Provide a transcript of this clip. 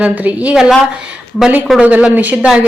ಅಂತ್ರಿ. ಈಗೆಲ್ಲ ಬಲಿ ಕೊಡೋದೆಲ್ಲ ನಿಷಿದ್ಧ.